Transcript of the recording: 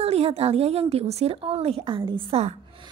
Melihat Alia yang diusir oleh Alisa.